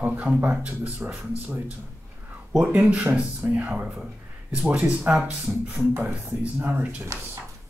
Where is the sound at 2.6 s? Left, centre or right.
Centre.